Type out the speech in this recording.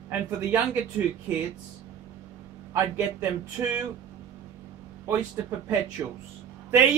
And for the younger two kids, I'd get them two Oyster Perpetuals. There